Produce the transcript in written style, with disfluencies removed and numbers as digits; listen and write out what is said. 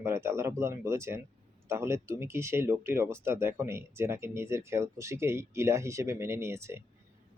আয়াতে আল্লাহ রাব্বুল আলামিন বলেছেন, তাহলে তুমি কি সেই লোকটির অবস্থা দেখোনি যে নাকি নিজের খেয়াল খুশিকেই ইলাহ হিসেবে মেনে নিয়েছে?